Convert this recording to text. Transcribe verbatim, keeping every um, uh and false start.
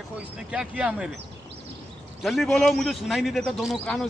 देखो इसने क्या किया मेरे. जल्दी बोलो, मुझे सुनाई नहीं देता दोनों कानों.